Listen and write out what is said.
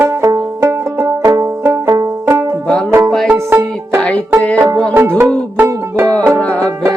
ভালো পাইছি তাইতে বন্ধু বুক ভরা।